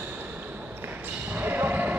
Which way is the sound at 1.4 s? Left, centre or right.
Right.